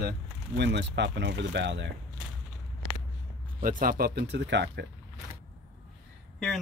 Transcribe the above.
The windlass popping over the bow there. Let's hop up into the cockpit. Here in